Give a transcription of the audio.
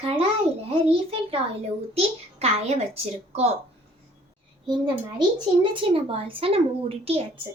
கடாயில் ரீஃபைண்ட் ஆயிலை ஊற்றி காய வச்சுருக்கோம். இந்த மாதிரி சின்ன சின்ன பால்ஸை நம்ம உருட்டி வச்சு.